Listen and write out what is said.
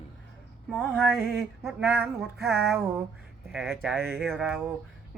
หมอให้งดน้ำงดข้าว แต่ใจเรา